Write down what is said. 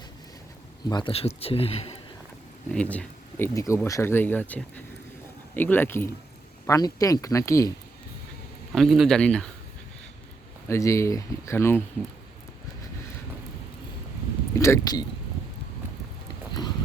বাতাস হচ্ছে। এই যে এইদিকেও বসার জায়গা আছে। এগুলা কি পানির ট্যাঙ্ক নাকি? আমি কিন্তু জানি না। এই যে এখানেও এটা কি?